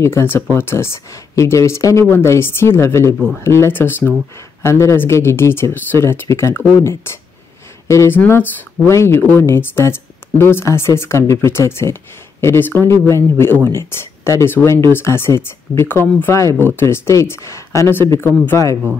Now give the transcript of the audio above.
You can support us. If there is anyone that is still available, let us know and let us get the details so that we can own it. It is not when you own it that those assets can be protected. It is only when we own it. That is when those assets become viable to the state and also become viable.